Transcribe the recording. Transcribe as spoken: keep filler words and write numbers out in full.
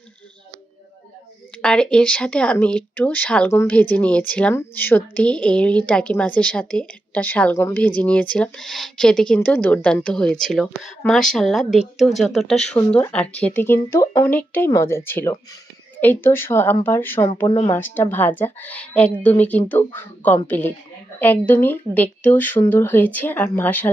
আর এর সাথে আমি একটু শালগম ভেজে নিয়েছিলাম। সত্যি এই টাকি মাছের সাথে একটা শালগম ভেজে নিয়েছিলাম, খেতে কিন্তু দুর্দান্ত হয়েছিল। মাশাআল্লাহ, দেখতেও যতটা সুন্দর আর খেতে কিন্তু অনেকটাই মজা ছিল। এই তো আমার সম্পূর্ণ মাছটা ভাজা একদমই কিন্তু কমপ্লিট, একদমই দেখতেও সুন্দর হয়েছে আর মাশাআল্লাহ।